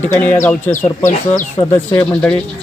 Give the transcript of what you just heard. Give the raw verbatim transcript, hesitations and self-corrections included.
ठिकाणी या गावचे सरपंच, सदस्य मंडळी.